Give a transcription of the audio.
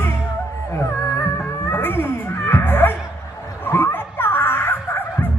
เฮ้ย เฮ้ย จ๋า